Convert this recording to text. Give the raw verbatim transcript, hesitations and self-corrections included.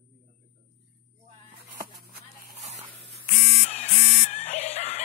Es mi gran pecado. ¿Cuál es la mala costumbre?